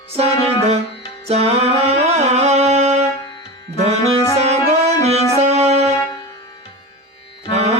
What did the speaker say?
सा नि ध चा ध नि सा ग नि सा. आ.